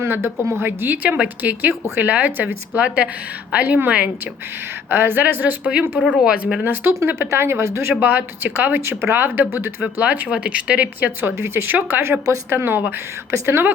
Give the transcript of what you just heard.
Допомога дітям, батьки яких ухиляються від сплати аліментів. Зараз розповім про розмір. Наступне питання вас дуже багато цікавить, чи правда будуть виплачувати 4500. Дивіться, що каже постанова. Постанова.